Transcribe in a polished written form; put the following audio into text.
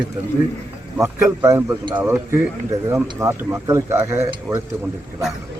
தந்து மக்கள் பயன்பெறுகின்ற அளவுக்கு இந்த தினம் நாட்டு மக்களுக்காக உழைத்துக் கொண்டிருக்கிறார்கள்.